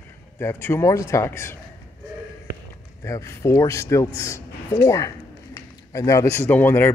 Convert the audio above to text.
They have 2 Mars Attacks. They have 4 stilts. 4! And now this is the one that everybody